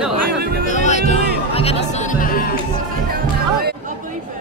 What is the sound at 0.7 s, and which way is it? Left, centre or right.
Music, left.